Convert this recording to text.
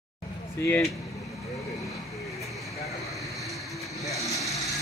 Siguen.